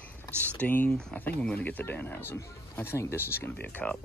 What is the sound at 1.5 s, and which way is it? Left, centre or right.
Speech, left.